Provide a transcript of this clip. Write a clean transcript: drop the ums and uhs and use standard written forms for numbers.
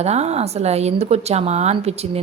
అసలు ఎందుకు వచ్చామా అనిపించింది.